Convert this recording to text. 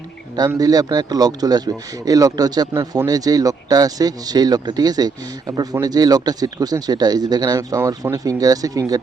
টান দিলে আপনার একটা লক চলে আসবে। এই লকটা হচ্ছে আপনার ফোনে যেই লকটা আছে সেই লকটা, ঠিক আছে? আপনার ফোনে যেই লকটা সেট করছেন সেটা। এই যে দেখেন, আমি আমার ফোনে ফিঙ্গার আছে, ফিঙ্গার।